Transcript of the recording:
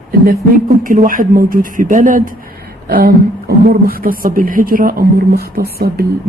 إن اثنينكم كل واحد موجود في بلد، أمور مختصة بالهجرة، أمور مختصة.